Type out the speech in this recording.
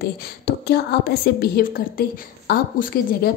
तो क्या आप ऐसे बिहेव करते? आप उसके जगह।